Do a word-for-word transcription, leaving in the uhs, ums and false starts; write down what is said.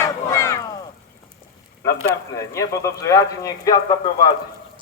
Następny. Niebo dobrze radzi, niech gwiazda prowadzi.